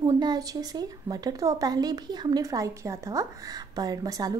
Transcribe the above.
भूनना है अच्छे से। मटर तो पहले भी हमने फ्राई किया था, पर मसालों।